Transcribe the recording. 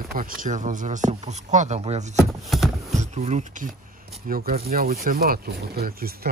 Patrzcie, ja wam zaraz ją poskładam, bo ja widzę, że tu ludki nie ogarniały tematu, bo to jak jest